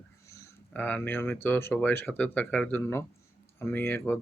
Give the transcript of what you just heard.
আর নিয়মিত সবাই সাথে থাকার জন্য আমি এক।